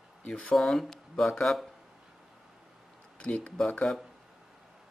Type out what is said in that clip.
Your phone, backup, click backup.